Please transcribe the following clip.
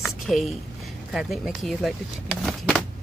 Cheesecake. I think my kids like the cheesecake.